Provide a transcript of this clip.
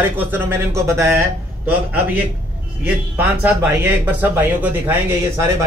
Question मैंने इनको बताया है। तो अब ये 5-7 भाई है, एक बार सब भाइयों को दिखाएंगे ये सारे भाई।